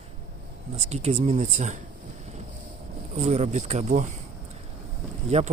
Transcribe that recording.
Наскільки зміниться виробітка, бо я